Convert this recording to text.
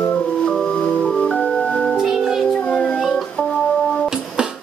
Change it to one of these.